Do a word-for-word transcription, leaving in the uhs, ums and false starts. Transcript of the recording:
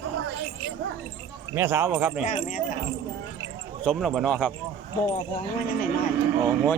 แม่สาวบ่ครับนี่ จ้าแม่สาว สมแล้วบ่เนาะครับ บ่พองัวยังน้อย อ๋องัว